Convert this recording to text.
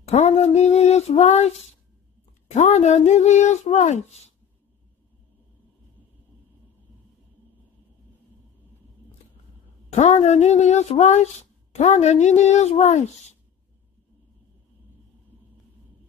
Cornelius Rice, Cornelius Rice. Cornelius Rice, Cornelius Rice.